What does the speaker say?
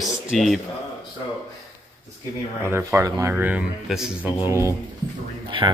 Steep. Other part of my room. This is the little half.